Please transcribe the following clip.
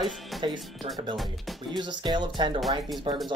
Price, taste, drinkability. We use a scale of 10 to rank these bourbons.